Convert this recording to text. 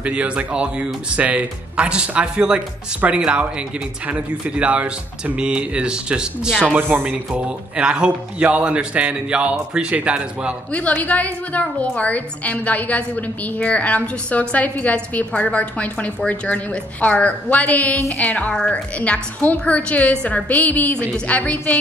Videos, like all of you say, I feel like spreading it out and giving 10 of you $50 to me is just so much more meaningful. And I hope y'all understand and y'all appreciate that as well. We love you guys with our whole hearts, and without you guys, we wouldn't be here. And I'm just so excited for you guys to be a part of our 2024 journey with our wedding and our next home purchase and our babies and just everything.